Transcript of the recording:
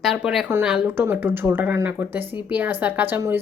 তারপর এখন আলু টমেটোর ঝোলটা রান্না করতেছি। পেঁয়াজ আর কাঁচামরিচ।